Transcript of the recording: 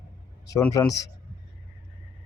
చూడండి ఫ్రెండ్స్.